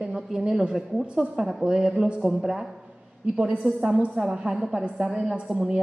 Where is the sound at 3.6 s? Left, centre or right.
Left.